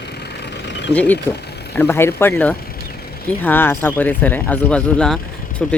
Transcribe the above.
म्हणजे इथून आणि बाहेर पडलं की हा असा परिसर आहे. आजूबाजूला छोटे.